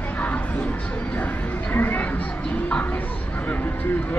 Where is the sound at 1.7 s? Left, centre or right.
Left.